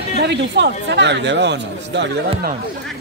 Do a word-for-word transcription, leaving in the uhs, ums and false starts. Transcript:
Davide, forza, vai! Davide, va avanti, Davide, va avanti.